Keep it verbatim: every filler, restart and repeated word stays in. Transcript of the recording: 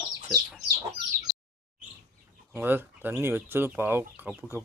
சரி, உங்க தண்ணி வச்சதும் பாவம் கப்பு கப்பு.